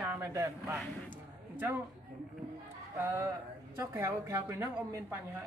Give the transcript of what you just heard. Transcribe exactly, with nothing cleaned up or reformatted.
មែនតើបាទអញ្ចឹងអឺចុះក្រៅក្រៅពីហ្នឹងអ៊ំមានបញ្ហា។